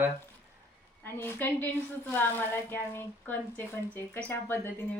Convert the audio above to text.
आणि कंटेंट सुचवा आम्हाला की आम्ही कोणचे कोणचे कशा पद्धतीने.